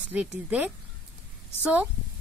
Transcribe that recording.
Rate is there. So